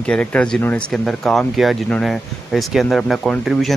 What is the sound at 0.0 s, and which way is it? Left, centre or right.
Speech, centre.